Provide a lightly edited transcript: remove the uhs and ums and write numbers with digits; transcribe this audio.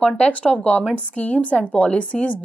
Context of government schemes and policies.